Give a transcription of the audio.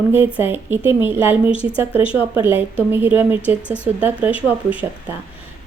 घ्यायचा आहे. इथे मी लाल मिरचीचा क्रश वापरला आहे, तुम्ही हिरव्या मिरचीचा सुद्धा क्रश वापरू शकता.